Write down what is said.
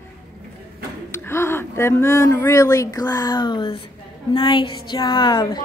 The moon really glows. Nice job.